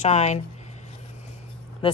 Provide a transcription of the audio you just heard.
Shine.